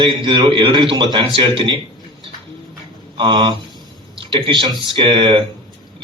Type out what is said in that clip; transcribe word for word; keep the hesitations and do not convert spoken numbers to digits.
ಇದ್ದಿದ್ರು. ಎಲ್ರಿಗೂ ತುಂಬಾ thanks ಹೇಳ್ತೀನಿ. ಟೆಕ್ನಿಷಿಯನ್ಸ್ಗೆ.